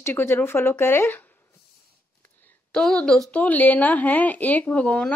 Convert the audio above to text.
को जरूर फॉलो करें। तो दोस्तों लेना है एक भगोना।